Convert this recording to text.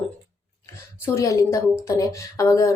ಸೂರ್ಯ ಅಲ್ಲಿಂದ ಹೋಗ್ತಾನೆ. ಅವಾಗ.